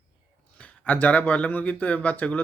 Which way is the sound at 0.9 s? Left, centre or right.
Left.